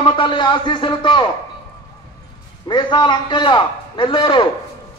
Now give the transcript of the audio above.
తల్లి ఆశీస్సులతో మీసాల అంకయ్య నెల్లూరు.